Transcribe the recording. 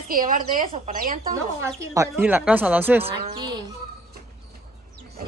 Que llevar de eso para allá entonces. No, aquí. Aquí en la casa la haces. Aquí.